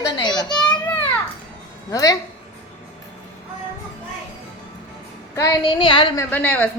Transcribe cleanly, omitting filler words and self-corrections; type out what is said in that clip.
બનાવ્યા. હવે કાંઈ નહીં, હાલ મેં બનાવ્યા.